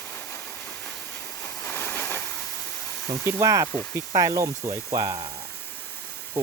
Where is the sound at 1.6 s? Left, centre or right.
Left.